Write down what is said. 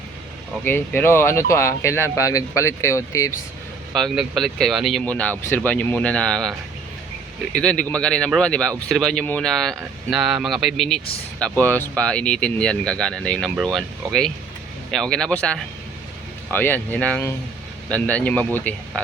Okay, pero ano to ah, kailangan pag nagpalit kayo, tips, pag nagpalit kayo, ano nyo muna, obserbahan nyo muna na ito hindi gumagana yung number 1, di ba? Obserbahan nyo muna na mga 5 minutes, tapos painitin yan, gagana na yung number 1. Okay? Yan, okay na boss ah. O yan, yan ang tandaan nyo mabuti.